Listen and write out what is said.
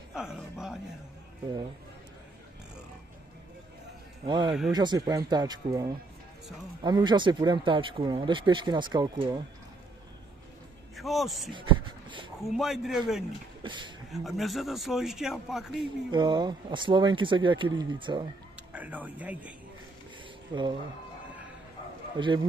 A normálně, no. Jo. No, tak my už asi půjdem, ptáčku, jo. Co? A my už asi půjdem, ptáčku, no. Jdeš pěšky na skalku, jo. Čo si? Chumaj drevený. A mně se to složiště a pak líbí. Jo, a Slovenky se ti taky líbí, co? No je. Jo. Takže.